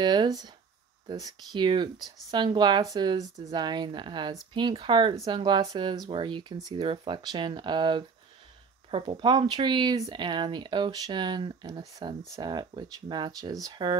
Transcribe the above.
Is this cute sunglasses design that has pink heart sunglasses where you can see the reflection of purple palm trees and the ocean and a sunset, which matches her.